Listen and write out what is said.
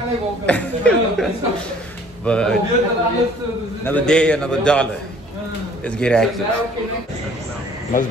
But another day, another dollar. Let's get active. Must